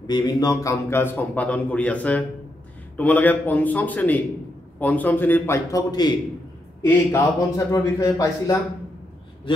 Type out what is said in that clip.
বিভিন্ন কাম কাজ সম্পাদন কৰি আছে। তোমালোকে পঞ্চম শ্ৰেণীৰ পাঠ্যপুথিত এই গাঁও পঞ্চায়তৰ বিষয়ে পাইছিলা যে।